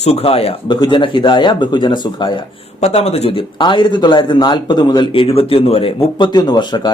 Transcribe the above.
സുഖായ, ബഹുജന ഹിതായ, ബഹുജന സുഖായ. പത്താമത്തെ ചോദ്യം, 1940 മുതൽ 71 വരെ 31 വർഷക്കാലം.